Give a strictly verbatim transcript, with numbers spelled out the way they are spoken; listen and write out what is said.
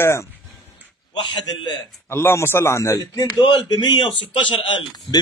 وحد الله. اللهم صل على النبي. الاثنين دول ب مية وستاشر ألف. ب.